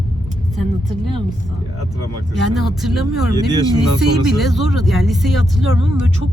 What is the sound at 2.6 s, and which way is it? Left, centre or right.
Speech, centre.